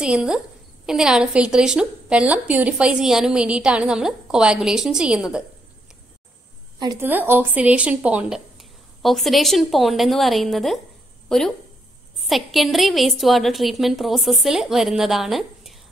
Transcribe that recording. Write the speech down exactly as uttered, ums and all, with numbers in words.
ചെയ്യുന്നത് എന്തിനാണ്? ഫിൽട്രേഷനും വെള്ളം പ്യൂരിഫൈ ചെയ്യാനും വേണ്ടിയിട്ടാണ് നമ്മൾ കൊവാഗുലേഷൻ ചെയ്യുന്നത്. അടുത്തത് oxidation pond. Oxidation pond എന്ന് പറയുന്നത് ഒരു secondary waste water treatment പ്രോസസ്സിൽ വരുന്നതാണ്.